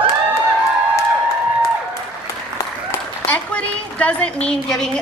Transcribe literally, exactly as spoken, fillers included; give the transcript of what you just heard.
Equity doesn't mean giving